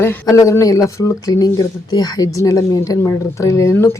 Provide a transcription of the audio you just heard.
ಅಲ್ಲಾದ್ರೂ ಎಲ್ಲ full cleaning ಇರ್ತೈತಿ, hygiene ಎಲ್ಲ ಮೇಂಟೈನ್ ಮಾಡಿರ್ತಾರೆ. ಇಲ್ಲಿ ಏನು.